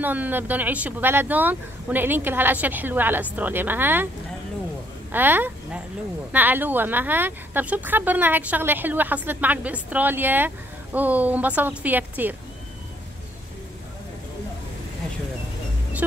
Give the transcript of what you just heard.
بدهم يعيشوا ببلدهم وناقلين كل هالاشياء الحلوة على استراليا، ما ها؟ نقلوها. آه؟ نقلوها. نقلوها، ما ها؟ طب شو بتخبرنا هيك شغله حلوة حصلت معك بأستراليا وانبسطت فيها كثير؟ شو؟